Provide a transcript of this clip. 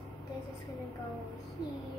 This is gonna go here.